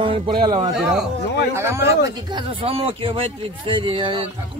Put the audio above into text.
Por allá la van a tirar. No, hagamos la cuentica, somos que 36.